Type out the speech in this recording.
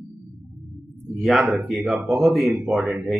याद रखिएगा, बहुत ही इंपॉर्टेंट है।